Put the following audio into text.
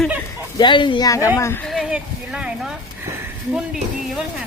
เดี๋ยวสิย่างกลับมา เฮ็ดขี้ไล่เนาะคุณดีๆว่าหัน